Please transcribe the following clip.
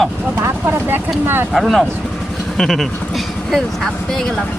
ভাগ করে দেখেন না। আরো নাও। সাপ পেয়ে গেলাম।